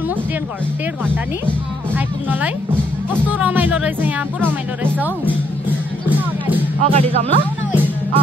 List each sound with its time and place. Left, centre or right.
3.3 s speech: centre
6.8 s speech: centre
7.7 s music: centre